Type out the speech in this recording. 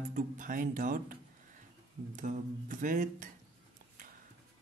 To find out the breadth.